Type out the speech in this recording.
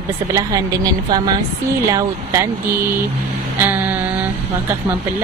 Bersebelahan dengan Farmasi Lautan di Wakaf Mempelai.